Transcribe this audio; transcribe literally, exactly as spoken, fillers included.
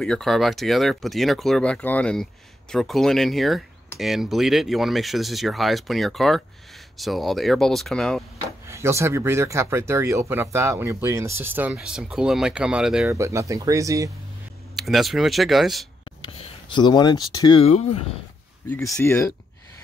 Put your car back together, put the intercooler back on, and throw coolant in here and bleed it. You wanna make sure this is your highest point in your car, so all the air bubbles come out. You also have your breather cap right there. You open up that when you're bleeding the system. Some coolant might come out of there, but nothing crazy. And that's pretty much it, guys. So the one inch tube, you can see it.